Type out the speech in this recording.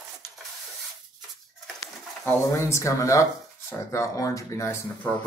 Halloween's coming up, so I thought orange would be nice and appropriate.